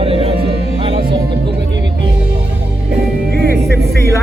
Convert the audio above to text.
มาเราส่งเป็นทุกเวทีเวที 24 ล้าน